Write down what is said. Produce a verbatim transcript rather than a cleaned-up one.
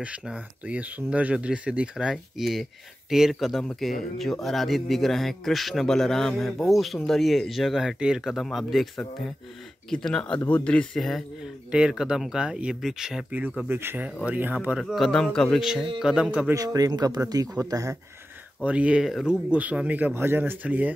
कृष्णा। तो ये सुंदर जो दृश्य दिख रहा है ये टेर कदम के जो आराधित विग्रह हैं कृष्ण बलराम है। बहुत सुंदर ये जगह है टेर कदम, आप देख सकते हैं कितना अद्भुत दृश्य है टेर कदम का। ये वृक्ष है, पीलू का वृक्ष है और यहाँ पर कदम का वृक्ष है। कदम का वृक्ष प्रेम का प्रतीक होता है और ये रूप गोस्वामी का भजन स्थली है।